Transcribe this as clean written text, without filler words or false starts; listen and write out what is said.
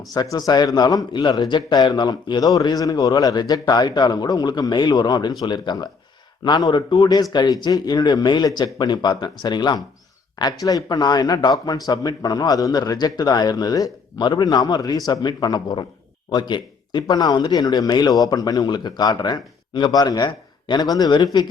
Success ஆயிருந்தாலும் இல்லை reject ஆயிருந்தாலும், ஏதோ ஒரு ரீசனுக்கு ஒருவேளை ரிஜெக்ட் ஆகிட்டாலும் கூட உங்களுக்கு மெயில் வரும் அப்படின்னு சொல்லியிருக்காங்க. நான் ஒரு 2 டேஸ் கழித்து என்னுடைய மெயிலை செக் பண்ணி பார்த்தேன். சரிங்களா? ஆக்சுவலாக இப்போ நான் என்ன டாக்குமெண்ட் சப்மிட் பண்ணணும், அது வந்து ரிஜெக்ட் தான் ஆயிருந்தது. மறுபடியும் நாம் ரீசப்மிட் பண்ண போகிறோம். ஓகே, இப்போ நான் வந்துட்டு என்னுடைய மெயிலை ஓப்பன் பண்ணி உங்களுக்கு காட்டுறேன். இங்கே பாருங்கள், எனக்கு வந்து வெரிஃபிகேஷன்.